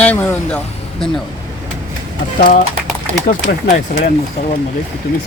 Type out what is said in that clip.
न्याय मिळवून द्यावा. धन्यवाद. आता एकच प्रश्न आहे सगळ्यांना, सर्वांमध्ये की तुम्ही.